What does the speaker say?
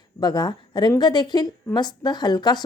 बघा, रंग देखील मस्त हलका.